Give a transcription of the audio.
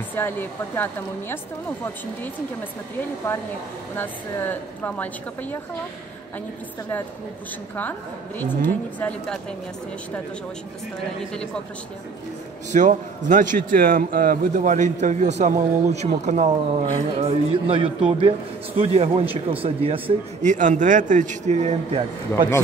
Взяли по пятому месту, ну, в общем рейтинге мы смотрели, парни, у нас два мальчика поехало, они представляют клуб Бушенкан, в рейтинге они взяли пятое место, я считаю, тоже очень достойно, они далеко прошли. Все, значит, вы давали интервью самому лучшему каналу на Ютубе, студия гонщиков с Одессы и Андре 34М5. Да, у нас.